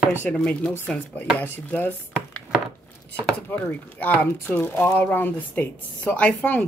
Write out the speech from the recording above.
Spanish, it'll make no sense, but yeah, she does ship to Puerto Rico, to all around the states. So I found